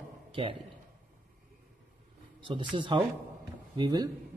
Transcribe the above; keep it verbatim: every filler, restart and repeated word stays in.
carry. So this is how we will.